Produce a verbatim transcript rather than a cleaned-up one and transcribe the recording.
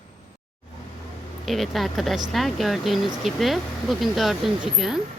Evet arkadaşlar, gördüğünüz gibi bugün dördüncü gün.